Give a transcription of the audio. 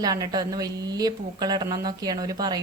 കേട്ടോ. ഇന്ന് വലിയ പൂക്കളിടണം എന്നൊക്കെയാണ് അവർ പറയുന്നത്.